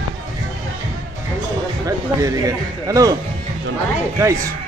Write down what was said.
Hello guys.